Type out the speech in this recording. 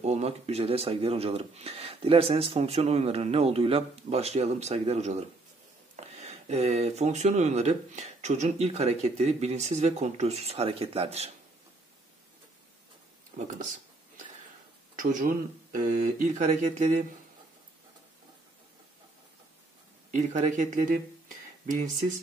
Olmak üzere saygıdeğer hocalarım. Dilerseniz fonksiyon oyunlarının ne olduğuyla başlayalım saygıdeğer hocalarım. Fonksiyon oyunları çocuğun ilk hareketleri bilinçsiz ve kontrolsüz hareketlerdir. Bakınız. Çocuğun ilk hareketleri bilinçsiz.